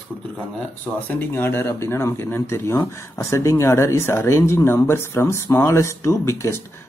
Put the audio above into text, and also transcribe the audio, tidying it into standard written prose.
கொடுத்துருக்காங்க. So ascending order அப்படின்னா நமக்கு என்னன்னு தெரியும். Ascending order is arranging numbers from smallest to biggest.